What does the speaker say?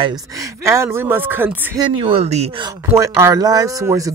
And we must continually point our lives towards the